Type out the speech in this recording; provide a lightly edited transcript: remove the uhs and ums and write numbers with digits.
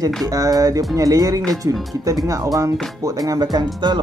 Cantik. Dia punya layering dia cun. Kita dengar orang tepuk tangan belakang kita.